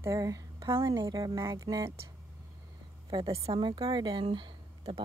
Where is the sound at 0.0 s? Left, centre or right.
Right.